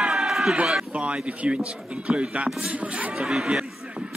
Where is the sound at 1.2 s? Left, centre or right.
Right.